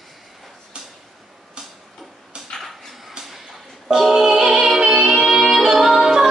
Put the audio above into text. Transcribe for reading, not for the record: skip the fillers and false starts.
君の。